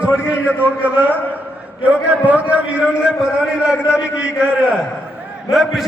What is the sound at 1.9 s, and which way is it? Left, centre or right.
A man's voice, right.